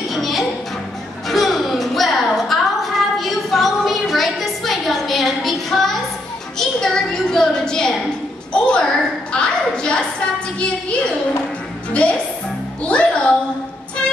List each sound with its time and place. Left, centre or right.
0.1 s music: centre
1.3 s a sound: centre
11.9 s a woman's voice: centre